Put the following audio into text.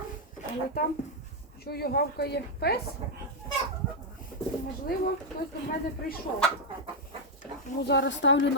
Але там, чую, гавкає пес. Можливо, хтось до мене прийшов. Тому зараз ставлю.